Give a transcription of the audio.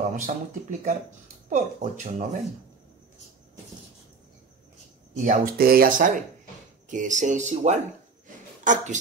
Vamos a multiplicar por 8 novenos. Y ya ustedes ya saben que ese es igual a que